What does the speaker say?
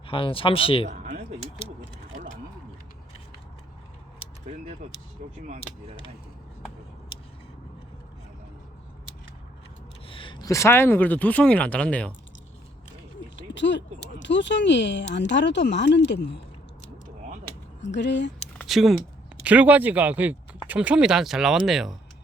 한 30. 안 해도 유튜브 그거 다 올라왔는 거지. 그런데도 욕심 많게 일을 하니까. 그 사연은 그래도 두 송이는 안 달았네요. 두 송이 안 달아도 많은데 뭐. 안 그래요? 지금 결과지가 거의 촘촘히 다 잘 나왔네요.